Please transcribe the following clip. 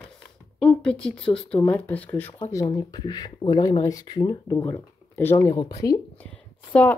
Une petite sauce tomate parce que je crois que j'en ai plus. Ou alors il m'en reste qu'une. Donc voilà, j'en ai repris. Ça,